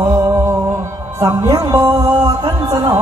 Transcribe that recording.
สำเนียงบ่คันสนอ